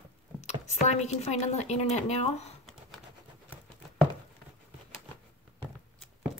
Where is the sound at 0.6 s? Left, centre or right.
Left.